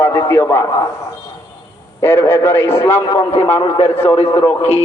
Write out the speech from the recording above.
দ্বিতীয়বার। এর ভেতরে ইসলামপন্থী মানুষদের চরিত্র কি?